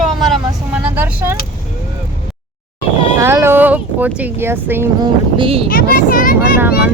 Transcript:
અમારા મસુમાના દર્શન. હાલો, પહોંચી ગયા છે મોરબી મસુમાના.